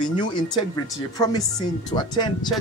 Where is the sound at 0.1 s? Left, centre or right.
Centre.